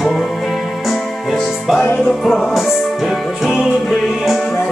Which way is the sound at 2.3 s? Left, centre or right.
Centre.